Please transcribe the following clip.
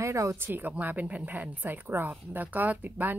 ให้เราฉีกออกมาเป็นแผ่นๆใส่กรอบ แล้วก็ติดบ้าน